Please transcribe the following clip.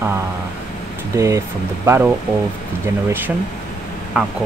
Today from the Battle of the Generation, Uncle.